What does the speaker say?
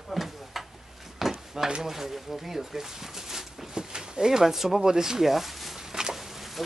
Vai, vediamo se abbiamo finito, scherzo. E io penso proprio di sì, eh.